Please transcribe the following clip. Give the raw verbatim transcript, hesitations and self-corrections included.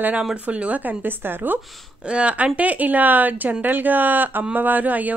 బలరాముడు ఫుల్గా కనిపిస్తారు. అంటే ఇలా జనరల్గా అమ్మవారు అయ్య.